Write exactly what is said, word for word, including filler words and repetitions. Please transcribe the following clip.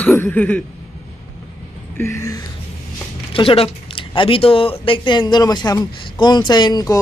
चलो छोड़ो, अभी तो देखते हैं इन दोनों में से हम कौन सा इनको।